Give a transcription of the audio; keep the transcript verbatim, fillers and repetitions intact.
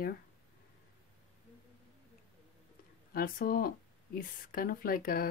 Also, it's kind of like a